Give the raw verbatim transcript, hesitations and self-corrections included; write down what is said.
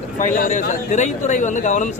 ஃபைனலாக ஒரே விஷயம், திரைத்துறை வந்து கவனம்.